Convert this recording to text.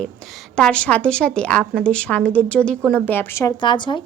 তার সাথে সাথে আপনাদের স্বামীদের যদি কোনো ব্যবসার কাজ হয়।